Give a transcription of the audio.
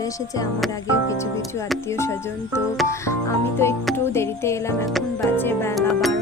এসেছে আমার আগেও কিছু কিছু আত্মীয় স্বজন। তো আমি তো একটু দেরিতে এলাম, এখন বাজে বেলা।